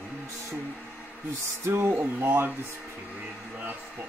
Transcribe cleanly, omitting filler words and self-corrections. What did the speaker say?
So there's still a lot of this period left, but